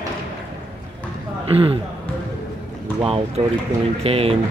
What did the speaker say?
Wow, 30-point game.